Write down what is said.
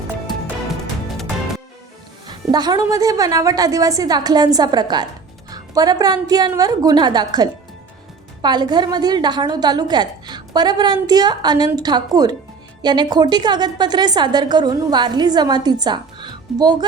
डहाणूमध्ये बनावट आदिवासी दाखल्यांचा प्रकार, परप्रांतीयांवर गुन्हा दाखल. पालघरमधील डहाणू तालुक्यात परप्रांतीय अनंत ठाकूर याने खोटी कागदपत्रे सादर करून वारली जमातीचा बोगस.